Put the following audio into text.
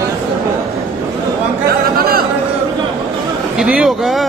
ఇది ఒక